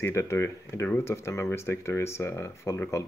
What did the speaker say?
See that in the root of the memory stick there is a folder called